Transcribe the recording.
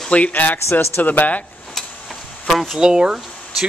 Complete access to the back from floor to